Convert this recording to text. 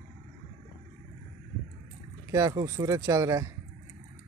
क्या खूबसूरत चल रहा है।